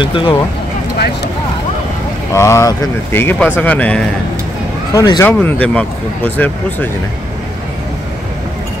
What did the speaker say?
뜨거워? 아, 근데 되게 바삭하네. 손에 잡았는데 막 벌써 부서지네.